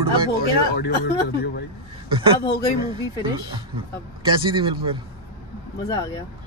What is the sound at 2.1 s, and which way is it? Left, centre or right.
Speech, centre.